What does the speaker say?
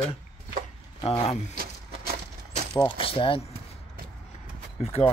Box then. We've got